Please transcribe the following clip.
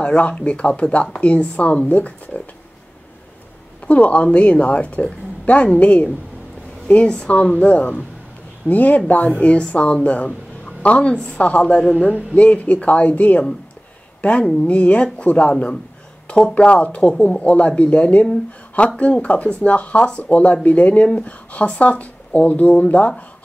Rahmi kapıda insanlıktır. Bunu anlayın artık. Ben neyim? İnsanlığım. Niye ben insanlığım? An sahalarının levh-i kaydıyım. Ben niye Kur'an'ım? Toprağa tohum olabilenim, Hakk'ın kapısına has olabilenim, hasat olduğumda